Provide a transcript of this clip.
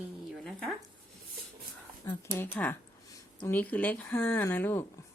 อยู่นะคะ โอเคค่ะ ตรงนี้คือเลข5นะลูก